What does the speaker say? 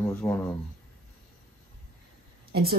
Was one of them. And so.